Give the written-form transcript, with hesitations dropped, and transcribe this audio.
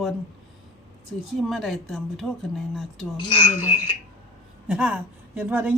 น ซื้อครีมมาได้ตามเบอร์โทรขึ้นในหน้าจอมีเลยเด้อ เห็นว่าได้